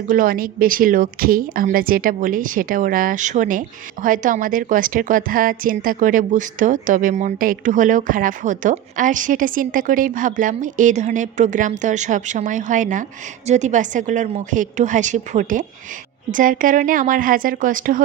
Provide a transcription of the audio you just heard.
গুলো অনেক বেশি লক্ষ্মী, আমরা যেটা বলি সেটা ওরা শোনে। হয়তো আমাদের কষ্টের কথা চিন্তা করে বুঝতো, তবে মনটা একটু হলেও খারাপ হতো। আর সেটা চিন্তা করেই ভাবলাম এই ধরনের প্রোগ্রাম তো আর সব সময় হয় না, যদি বাচ্চাগুলোর মুখে একটু হাসি ফোটে, যার কারণে আমার হাজার কষ্ট।